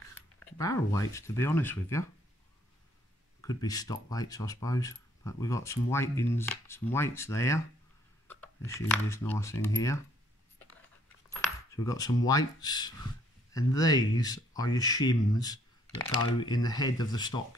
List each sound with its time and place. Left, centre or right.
0.1 s speech: centre
3.3 s speech: centre
11.2 s coin: centre
12.3 s speech: centre